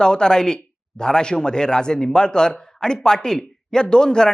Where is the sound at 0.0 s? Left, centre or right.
Centre.